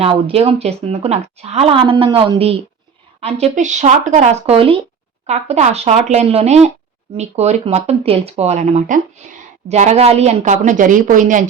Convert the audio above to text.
నా ఉద్యోగం చేస్తున్నందుకు నాకు చాలా ఆనందంగా ఉంది అని చెప్పి షార్ట్గా రాసుకోవాలి. కాకపోతే ఆ షార్ట్ లైన్లోనే మీ కోరిక మొత్తం తేల్చిపోవాలన్నమాట. జరగాలి అని కాకుండా జరిగిపోయింది అని.